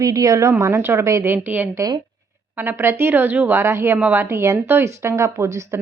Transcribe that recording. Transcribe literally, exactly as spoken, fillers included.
వీడియోలో మనం చూడబోయేది ఏంటి అంటే, మన ప్రతిరోజు వారాహి అమ్మవారిని ఎంతో ఇష్టంగా పూజిస్తున్న.